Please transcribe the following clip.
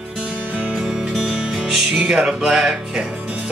She got a black cat and a